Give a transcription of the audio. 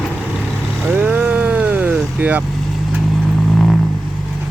เออ เกือบ